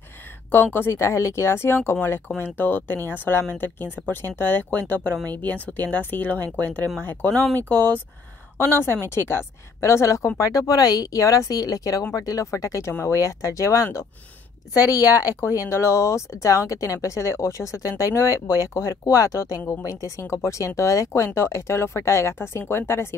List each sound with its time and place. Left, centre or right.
0.5 s speech: left
9.1 s speech: left
14.9 s a woman's voice: right
15.7 s speech: left
18.0 s a woman's voice: right
18.7 s speech: left